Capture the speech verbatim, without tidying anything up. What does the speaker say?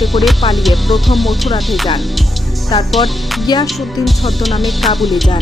করে পালিয়ে প্রথম মথুরাতে যান, তারপর গিয়াসউদ্দিন ছদ্মনামে কাবুলে যান।